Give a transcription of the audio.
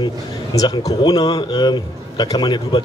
In Sachen Corona, da kann man ja drüber